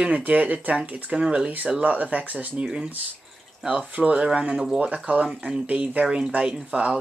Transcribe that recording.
In a dirted tank, it's going to release a lot of excess nutrients that'll float around in the water column and be very inviting for algae.